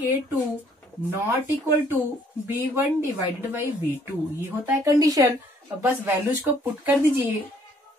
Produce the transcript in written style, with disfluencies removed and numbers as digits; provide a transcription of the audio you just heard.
K2 not equal to B1 divided by B2, ये होता है कंडीशन। अब बस वैल्यूज को पुट कर दीजिए।